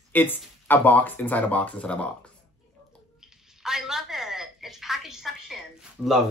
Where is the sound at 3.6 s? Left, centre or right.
Centre.